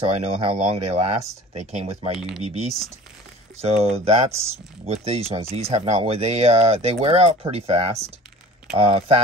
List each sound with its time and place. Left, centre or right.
0.2 s speech: right